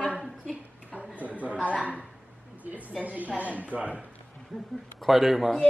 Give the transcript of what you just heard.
好啦，生日快乐！快乐吗？